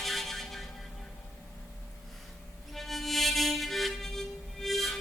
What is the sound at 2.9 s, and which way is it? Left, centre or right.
Harmonica, centre.